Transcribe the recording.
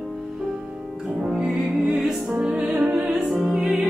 Grüßte sie.